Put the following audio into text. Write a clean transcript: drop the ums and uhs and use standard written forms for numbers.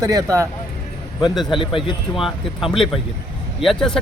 तरी आता बंद झाले पाहिजेत किंवा ते थांबले पाहिजेत. याच्यासाठी.